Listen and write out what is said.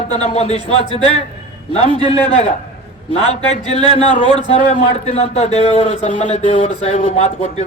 ಅಂತ ನಮ್ಗೊಂದು ವಿಶ್ವಾಸ ಇದೆ. ನಮ್ಮ ಜಿಲ್ಲೆದಾಗ ನಾಲ್ಕೈದು ಜಿಲ್ಲೆ ನಾ ರೋಡ್ ಸರ್ವೆ ಮಾಡ್ತೀನಿ ಅಂತ ದೇವೇಗೌಡರು, ಸನ್ಮಾನ್ಯ ದೇವೇಗೌಡರು ಸಾಹೇಬರು ಮಾತು ಕೊಟ್ಟಿದ್ದಾರೆ.